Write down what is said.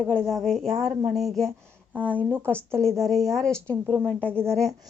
ಗಳಿದಾವೆ, ಯಾರ ಮನೆಗೆ ಇನ್ನೂ ಕಷ್ಟದಲ್ಲಿದ್ದಾರೆ, ಯಾರು ಎಷ್ಟು ಇಂಪ್ರೂವ್ಮೆಂಟ್ ಆಗಿದ್ದಾರೆ.